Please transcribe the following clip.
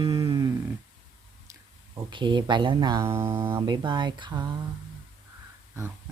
โอเคไปแล้วนะ บ๊ายบายค่ะ อ้าว